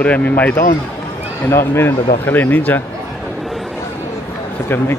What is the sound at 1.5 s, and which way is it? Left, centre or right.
A man's voice, left.